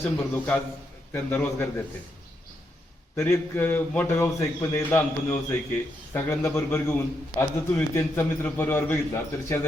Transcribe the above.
100 लोक आज त्यांना रोजगार देते. तर एक मोठा व्यावसायिक पण आहे, लहान पण व्यावसायिक आहे, सगळ्यांना बरोबर घेऊन आज जर तुम्ही त्यांचा मित्र परिवार बघितला तर शेजारी.